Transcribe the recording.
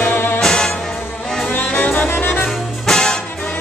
(no speech)